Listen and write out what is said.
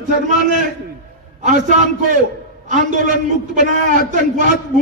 शर्मा ने आसाम को आंदोलन मुक्त बनाया, आतंकवाद।